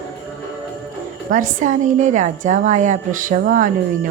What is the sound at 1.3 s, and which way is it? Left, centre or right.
A woman's voice, right.